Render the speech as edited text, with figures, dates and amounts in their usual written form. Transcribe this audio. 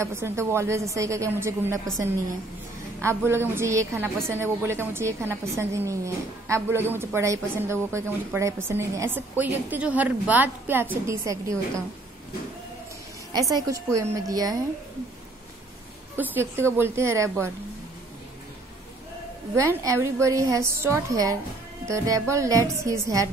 पसंद, तो वो ऑलवेज ऐसा ही कहेगा मुझे घूमना पसंद नहीं है। आप बोलोगे मुझे ये खाना पसंद है, वो बोलेगा मुझे ये खाना पसंद ही नहीं है। आप बोलोगे मुझे पढ़ाई पसंद है, वो कहेगा मुझे पढ़ाई पसंद नहीं है। ऐसा कोई व्यक्ति जो हर बात पे आपसे डिसएग्री होता हो, ऐसा ही कुछ पोएम में दिया है। उस व्यक्ति को बोलते हैं rebel. When everybody has short hair, the rebel lets his hair.